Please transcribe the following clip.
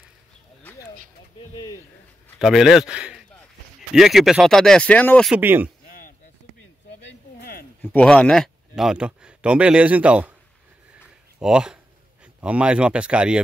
Ali, ó, tá beleza. Tá beleza? E aqui, o pessoal tá descendo ou subindo? Não, tá subindo, só vem empurrando. Empurrando, né? Não, então beleza então. Ó, mais uma pescaria.